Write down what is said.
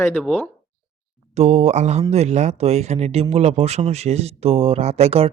দেবো। তো আলহামদুলিল্লাহ, তো এখানে ডিমগুলো বসানো শেষ। তো রাত 11।